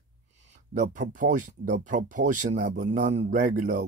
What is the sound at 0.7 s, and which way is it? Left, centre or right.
Speech, right.